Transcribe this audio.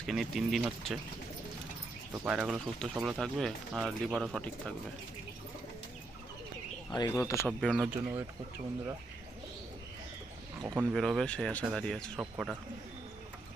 আজকে নিয়ে 3 দিন হচ্ছে। তো পায়রাগুলো সুস্থ সবল থাকবে আর লিভারও সঠিক থাকবে। আর এগুলো তো সব বেরোনোর জন্য ওয়েট করছে বন্ধুরা, কখন বেরোবে সেই আশায় দাঁড়িয়ে আছে সব কটা।